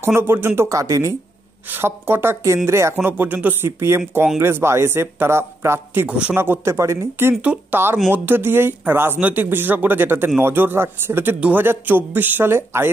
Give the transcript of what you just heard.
এখনো পর্যন্ত কাটেনি। সবকটা কেন্দ্রে এখনো পর্যন্ত সিপিএম, কংগ্রেস বা আইএসএফ তারা প্রার্থী ঘোষণা করতে পারেনি। কিন্তু তার মধ্যে দিয়েই রাজনৈতিক বিশেষজ্ঞরা যেটাতে নজর রাখছে সেটা হচ্ছে 2024 সালে।